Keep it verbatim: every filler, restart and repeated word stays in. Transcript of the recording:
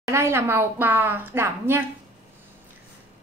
Đây là màu bò đậm nha.